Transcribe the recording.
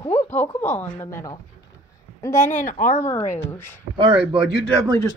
Cool Pokeball in the middle. And then an Armarouge. All right, bud, you definitely just